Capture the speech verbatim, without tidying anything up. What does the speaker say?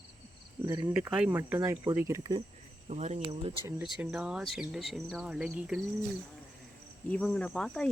இந்த ரெண்டு காய் மட்டும்தான் இப்போதைக்கு இருக்குது. இங்க பாருங்க, எவ்வளோ செண்டு செண்டா செண்டு செண்டா அழகிகள். இவங்களை பார்த்தா.